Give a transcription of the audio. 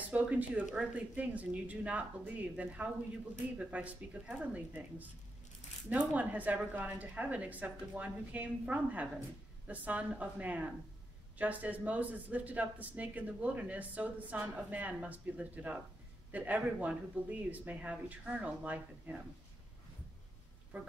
Spoken to you of earthly things and you do not believe, then how will you believe if I speak of heavenly things? No one has ever gone into heaven except the one who came from heaven, the Son of Man. Just as Moses lifted up the snake in the wilderness, so the Son of Man must be lifted up, that everyone who believes may have eternal life in him. For